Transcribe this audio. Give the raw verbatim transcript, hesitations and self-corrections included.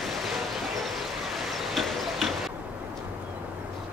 (no speech)